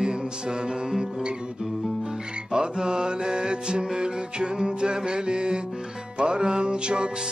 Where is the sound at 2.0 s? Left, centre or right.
Right.